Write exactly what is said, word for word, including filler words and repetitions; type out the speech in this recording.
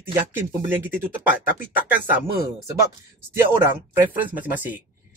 Kita yakin pembelian kita itu tepat, tapi takkan sama sebab setiap orang preference masing-masing.